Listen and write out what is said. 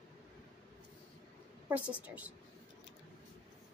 We're sisters.